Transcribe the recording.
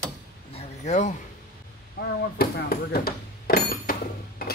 There we go. 101 foot-pounds, we're good.